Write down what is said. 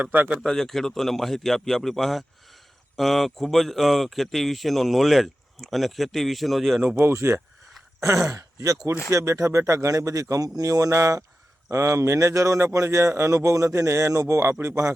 કરતાં કરતાં જે ખેડૂતોને માહિતી આપી, આપણી પાસે ખૂબ જ ખેતી વિશેનો નોલેજ અને ખેતી વિશેનો જે અનુભવ છે, જે ખુરશીએ બેઠા બેઠા ઘણી બધી કંપનીઓના મેનેજરોને પણ જે અનુભવ નથી ને એ અનુભવ આપણી પાસે.